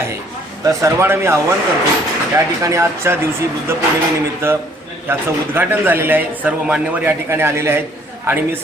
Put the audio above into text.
आहे. तर सर्वांना मी आव्हान करतो, या ठिकाणी आजच्या दिवशी बुद्ध पौर्णिमेनिमित्त याचं उद्घाटन झालेलं आहे. सर्व मान्यवर या ठिकाणी आलेले आहेत आणि मी.